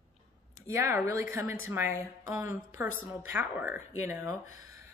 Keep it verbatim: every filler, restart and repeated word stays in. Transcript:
Yeah, really come into my own personal power, you know.